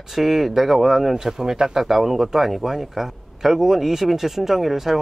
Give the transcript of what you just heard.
같이 내가 원하는 제품이 딱딱 나오는 것도 아니고 하니까 결국은 20인치 순정휠을 사용.